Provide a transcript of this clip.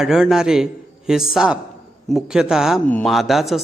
आढळणारे हे साप मुख्यतः मादाच.